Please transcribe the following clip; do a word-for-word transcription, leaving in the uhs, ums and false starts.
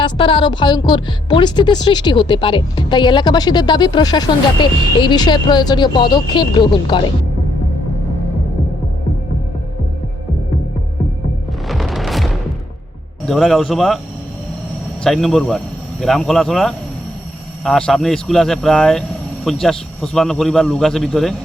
রাস্তার আরও ভয়ঙ্কর পরিস্থিতির সৃষ্টি হতে পারে। তাই এলাকাবাসীদের দাবি, প্রশাসন যাতে এই বিষয়ে প্রয়োজনীয় পদক্ষেপ গ্রহণ করে। দেওরা গাঁওসভা চার নম্বর ওয়ার্ড, গ্রাম খোলাছড়া। আর সামনে স্কুল আছে, প্রায় পঞ্চাশ পঁচপান্ন পরিবার লোক আছে ভিতরে।